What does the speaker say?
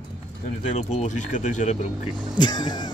Ten mě tady loupou voříška, ten žere brouky.